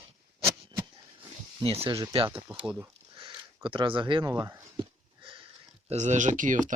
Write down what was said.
Ні, це вже п'ята, походу, котра загинула. З лежаків.